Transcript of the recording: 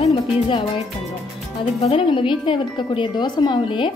நம்ம பீஸா அவாய்ட் பண்ணுறோம். அதுக்கு பதிலாக நம்ம வீட்டில் இருக்கக்கூடிய தோசை மாவுலேயே.